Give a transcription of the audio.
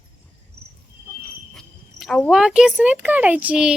अव्वा, केस नाहीत काढायची.